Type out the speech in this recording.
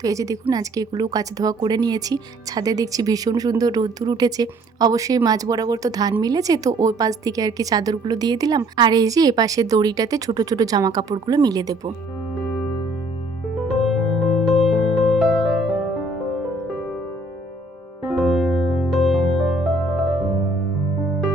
তো এই যে দেখুন আজকে এগুলো কাচা ধোয়া করে নিয়েছি। ছাদে দেখছি ভীষণ সুন্দর রোদ্দুর উঠেছে। অবশ্যই মাঝ বরাবর তো ধান মিলেছে, তো ওই পাশ দিকে আর কি চাদরগুলো দিয়ে দিলাম। আর এই যে এপাশে দড়িটাতে ছোট ছোট জামা কাপড়গুলো মিলে দেবো।